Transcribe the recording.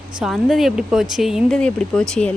So அந்த இது எப்படி போச்சு, இந்த இது எப்படி போச்சு.